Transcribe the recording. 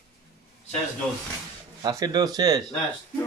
শেষ ডোজ। আজকের ডোজ শেষ। লাস্ট।